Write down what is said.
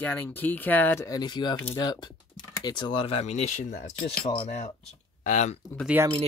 Gatling keycard, and if you open it up, it's a lot of ammunition that has just fallen out. But the ammunition